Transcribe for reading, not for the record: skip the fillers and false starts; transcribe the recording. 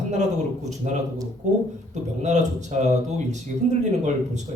한나라도 그렇고 주나라도 그렇고 또 명나라조차도 일식이 흔들리는 걸 볼 수가.